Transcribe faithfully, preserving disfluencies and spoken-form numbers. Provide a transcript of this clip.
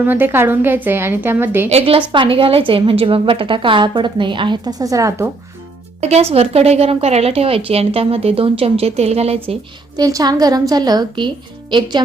मध्ये काढून घ्यायचंय आणि त्यामध्ये एक ग्लास पाणी घालायचंय, म्हणजे मग बटाटा काळा पडत नाही आहे, तसाच राहतो. गॅसवर कढई गरम करायला ठेवायची आणि त्यामध्ये दोन चमचे तेल घालायचे. तेल छान गरम झालं की एक चमचा.